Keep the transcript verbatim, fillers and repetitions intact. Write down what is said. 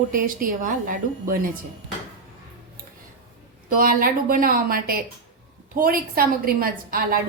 Tasty એવા લાડુ બને છે. તો આ લાડુ બનાવવા માટે થોડીક સામગ્રીમાં જ આ લાડુ.